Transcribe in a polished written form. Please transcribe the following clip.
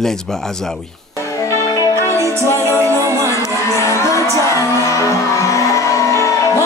Led by Azawi.